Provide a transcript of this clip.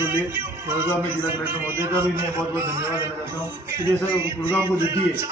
लिए प्रोग्राम में जिला कलेक्टर महोदय का भी मैं बहुत बहुत धन्यवाद देना चाहता हूँ कि जैसा प्रोग्राम को देखिए।